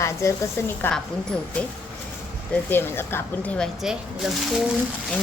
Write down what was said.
गाजर कसं मी कापून ठेवते, तर ते मला कापून ठेवायचे. लसूण.